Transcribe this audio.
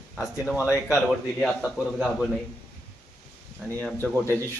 आज तिनं मला एक कालवड दिली, आता परत गाभं नाही आणि आमच्या गोट्याची.